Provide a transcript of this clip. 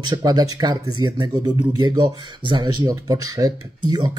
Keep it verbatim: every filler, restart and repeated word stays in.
Przekładać karty z jednego do drugiego, zależnie od potrzeb i okazji.